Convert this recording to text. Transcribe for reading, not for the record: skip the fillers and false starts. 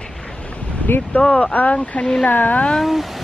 Dito ang kanilang